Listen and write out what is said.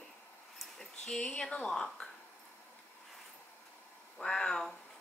The key and the lock. Wow.